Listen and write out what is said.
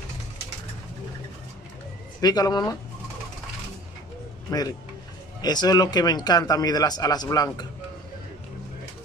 Pícalo, mamá. Miren, eso es lo que me encanta a mí de las alas blancas.